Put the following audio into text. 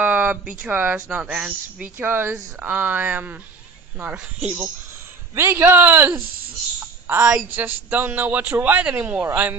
Because, not ants, because I am not a fable. Because I just don't know what to write anymore.